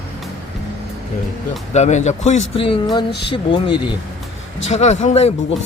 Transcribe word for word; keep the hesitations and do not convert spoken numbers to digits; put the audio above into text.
되어 있고요. 그 다음에 이제 코일 스프링은 십오 밀리미터. 차가 상당히 무겁습니다.